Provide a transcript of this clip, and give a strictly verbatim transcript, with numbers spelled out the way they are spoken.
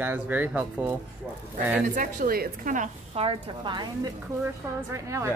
Guy was very helpful. And, and it's actually, it's kind of hard to find cooler clothes right now. Yeah.